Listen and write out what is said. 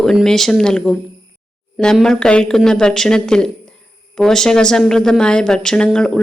ഉന്മേഷം നൽകും. നമ്മൾ കഴിക്കുന്ന ഭക്ഷണത്തിൽ പോഷകസമൃദ്ധമായ ഭക്ഷണങ്ങൾ.